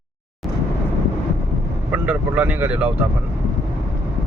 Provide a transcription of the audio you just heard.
पंढरपूरला निघालेलो आहोत आपण.